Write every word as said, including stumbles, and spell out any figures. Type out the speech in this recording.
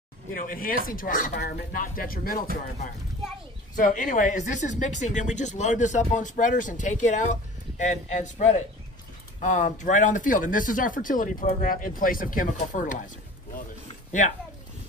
You know, enhancing to our environment, not detrimental to our environment. So anyway, as this is mixing, then we just load this up on spreaders and take it out and, and spread it um, right on the field. And this is our fertility program in place of chemical fertilizer. Love it. Yeah.